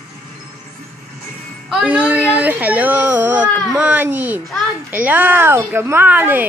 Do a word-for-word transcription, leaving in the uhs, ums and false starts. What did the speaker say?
Oh no, Ooh, hello, good morning. Hello, good morning.